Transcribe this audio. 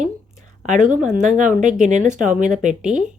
అడుగు మందంగా ఉండే గిన్నెను స్టవ్ మీద పెట్టి.